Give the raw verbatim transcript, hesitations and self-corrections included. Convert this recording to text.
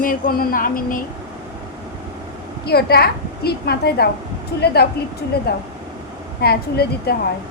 কোনো নামই নেই। কি ওটা? ক্লিপ মাথায় দাও, চুলে দাও, ক্লিপ চুলে দাও। হ্যাঁ, চুলে দিতে হয়।